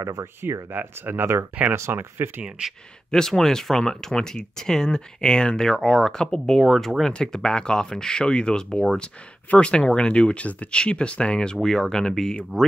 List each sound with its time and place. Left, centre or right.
0.0 s speech: right
0.4 s speech: right
3.1 s speech: centre
7.1 s speech: centre